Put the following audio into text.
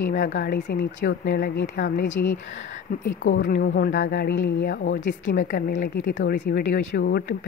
मैं गाड़ी से नीचे उतरने लगी थी। हमने जी एक और न्यू होंडा गाड़ी ली है और जिसकी मैं करने लगी थी थोड़ी सी वीडियो शूट।